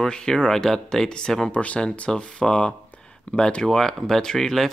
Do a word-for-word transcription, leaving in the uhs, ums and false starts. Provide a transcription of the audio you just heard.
Here I got eighty-seven percent of uh, battery battery left.